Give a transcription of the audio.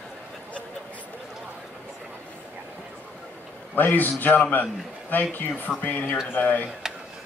Ladies and gentlemen, thank you for being here today.